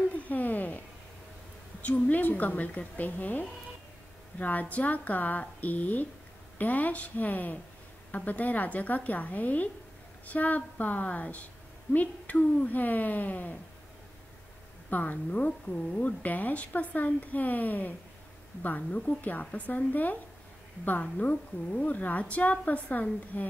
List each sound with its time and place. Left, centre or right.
0.1 s a sound: left
1.8 s speech: left
14.9 s a woman's voice: left